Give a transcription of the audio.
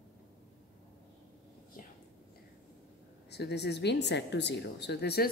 Yeah. So this has been set to 0. So this is